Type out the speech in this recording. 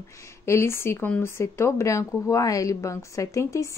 Eles ficam no Setor Branco, Rua L, Banco 75.